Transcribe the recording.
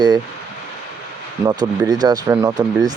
নতুন ব্রিজ আসবেন, নতুন ব্রিজ।